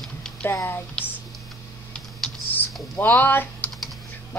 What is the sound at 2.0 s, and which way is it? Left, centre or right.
Typing, centre.